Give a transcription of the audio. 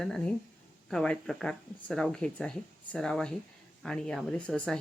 आणि कवायत प्रकार सराव घ्यायचा आहे, सराव आहे. आणि यामध्ये सहसा.